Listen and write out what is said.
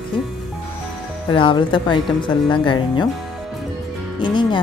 രാവിലത്തെ ഐറ്റംസ് എല്ലാം കഴിഞ്ഞു. ഇനി ഞാൻ